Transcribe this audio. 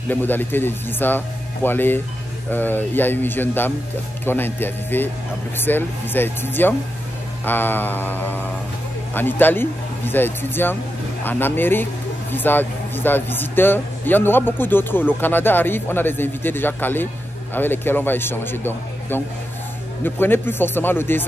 Les modalités de visa pour aller, il y a une jeune dame qu'on a interviewée à Bruxelles, visa étudiant, en Italie, visa étudiant, en Amérique, visa visiteur. Il y en aura beaucoup d'autres. Le Canada arrive, on a des invités déjà calés avec lesquels on va échanger. Donc ne prenez plus forcément le désert.